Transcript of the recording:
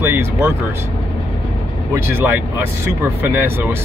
Slaves workers, which is like a super finesse or a